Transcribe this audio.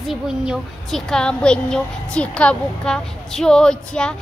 Kizibu nnyo, kikambwe nnyo, kikabuka, kyokya.